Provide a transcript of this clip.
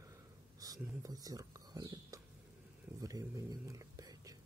Снова зеркалит. Времени 05.